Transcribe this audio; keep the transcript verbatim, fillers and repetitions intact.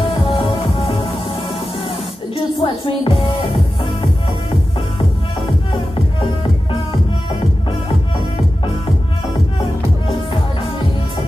Just watch me dance. Just watch me.